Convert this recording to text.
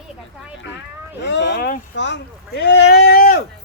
หนึ่ง สอง เที่ยว